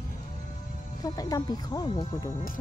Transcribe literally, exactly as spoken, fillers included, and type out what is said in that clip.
ចង់តែដាំពីខមកក៏ទៅ។